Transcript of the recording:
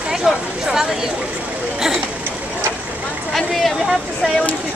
Sure. Follow you. And we have to say only.